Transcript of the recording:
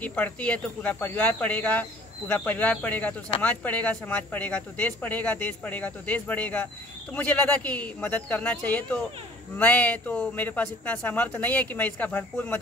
पढ़ती है तो पूरा परिवार पढ़ेगा, पूरा परिवार पढ़ेगा तो समाज पढ़ेगा, समाज पढ़ेगा तो देश पढ़ेगा, देश पढ़ेगा तो देश बढ़ेगा। तो मुझे लगा कि मदद करना चाहिए। तो मैं तो मेरे पास इतना सामर्थ्य नहीं है कि मैं इसका भरपूर मदद।